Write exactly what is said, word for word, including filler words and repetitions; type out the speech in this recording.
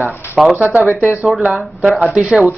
पावसाचा व्यत्यय सोडला तर अतिशय.